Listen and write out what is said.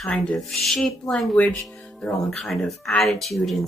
Kind of shape language, their own kind of attitude and